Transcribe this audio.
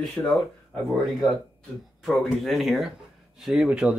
Dish it out. I've already got the pierogies in here. See, which I'll